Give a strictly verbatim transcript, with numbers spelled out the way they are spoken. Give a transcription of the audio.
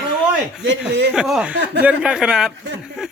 โอ้ย เย็นเลย เย็นค่ะขนาด